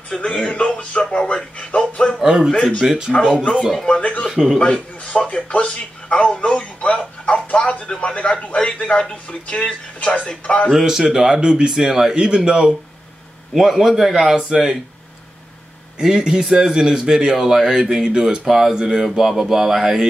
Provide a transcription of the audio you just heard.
Nigga, you know what's up already. Don't play with me, bitch. You know what's up. You, my nigga. Like, you fucking pussy. I don't know you, bro. I'm positive, my nigga. I do everything I do for the kids and try to stay positive. Real shit, though. I do be seeing, like, even though one thing I'll say, he says in his video, like, everything you do is positive, blah, blah, blah. Like, how he